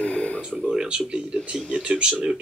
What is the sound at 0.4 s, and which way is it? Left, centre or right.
Speech, right.